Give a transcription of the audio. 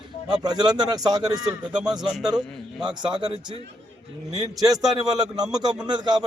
మా ప్రజలందరూ నాకు సహకరిస్తారు, పెద్ద మనుషులందరూ మాకు సహకరించి నేను చేస్తానని వాళ్ళకు నమ్మకం ఉన్నది కాబట్టి.